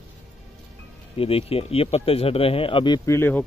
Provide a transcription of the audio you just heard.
ये देखिए, ये पत्ते झड़ रहे हैं, अब ये पीले हो।